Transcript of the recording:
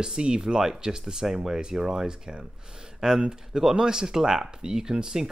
Receive light just the same way as your eyes can. And they've got a nice little app that you can sync